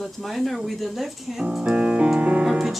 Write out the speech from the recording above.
Minor with the left hand.